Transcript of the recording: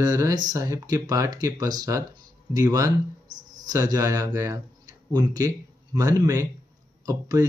रहरास साहिब के पाठ के पश्चात दीवान सजाया गया। उनके मन में।